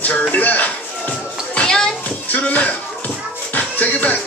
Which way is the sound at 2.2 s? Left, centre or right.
Left.